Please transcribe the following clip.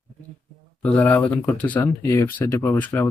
তো যারা আবেদন করতে চান, এই ওয়েবসাইটে প্রবেশ করে।